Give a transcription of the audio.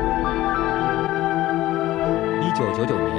1999年。